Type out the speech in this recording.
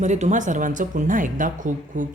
मध्ये तुम्हा सर्वांचं पुन्हा एकदा खूप खूप.